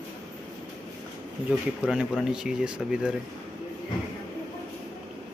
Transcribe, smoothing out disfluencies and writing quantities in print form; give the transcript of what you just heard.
जो कि पुरानी पुरानी चीज़ें सब इधर है।